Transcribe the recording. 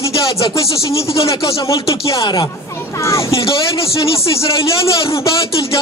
Di Gaza. Questo significa una cosa molto chiara. Il governo sionista israeliano ha rubato il